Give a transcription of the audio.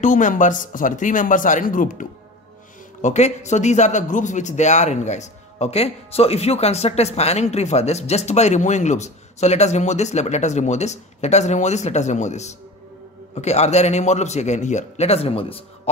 Three members are in group 2. Okay, so these are the groups which they are in, guys. Okay, so if you construct a spanning tree for this just by removing loops, so let us remove this, let us remove this, let us remove this, let us remove this. Okay, are there any more loops again here? Let us remove this.